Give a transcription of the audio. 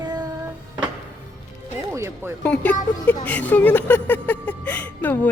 오, 예뻐 예뻐. 동윤아, 너 뭐야?